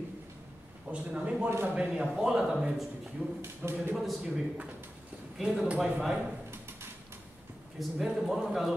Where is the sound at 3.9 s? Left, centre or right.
Centre.